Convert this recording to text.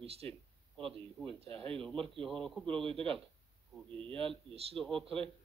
Geysteen qoladii huwanta ahayd oo markii hore ku bilowday dagaalka hoobiyayaal iyo sida oo kale.